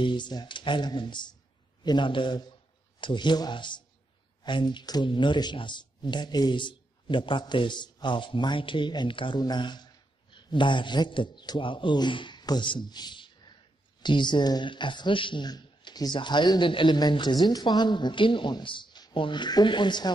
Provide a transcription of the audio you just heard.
These elements in order to heal us and to nourish us. That is the practice of Maitri and Karuna directed to our own person. Diese erfrischenden, diese heilenden Elemente sind vorhanden in uns und um uns herum.